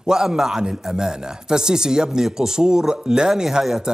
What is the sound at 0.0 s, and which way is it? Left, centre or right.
Speech, centre.